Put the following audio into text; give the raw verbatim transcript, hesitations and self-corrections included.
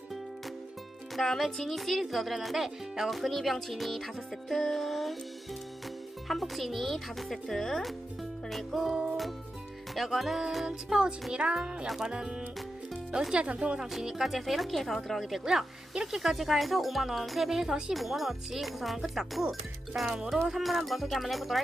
그 다음에 지니 시리즈 넣어드렸는데 이거 근위병 지니 다섯 세트, 한복 지니 다섯 세트, 그리고 이거는 치파오 지니랑 이거는 러시아 전통의상 지니까지 해서 이렇게 해서 들어가게 되고요. 이렇게까지가 해서 오만 원 세 배 해서 십오만 원어치 구성은 끝이 났고, 그 다음으로 선물 한번 소개 한번 해보도록.